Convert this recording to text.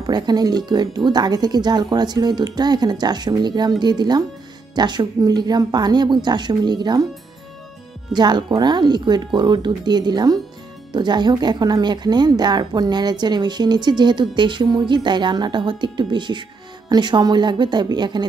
তারপর এখানে লিকুইড দুধ আগে থেকে জাল করা ছিল এই দুধটা, এখানে 400 মিলিগ্রাম দিয়ে দিলাম। 400 মিলিগ্রাম পানি এবং 400 মিলিগ্রাম জাল করা লিকুইড গরুর দুধ দিয়ে দিলাম। তো যাই হোক, এখন আমি এখানে দেওয়ার পর নেড়ে চেড়ে মিশিয়ে নিচ্ছি। যেহেতু দেশি মুরগি তাই রান্নাটা হতে একটু বেশি সময় লাগবে, তাই এখানে।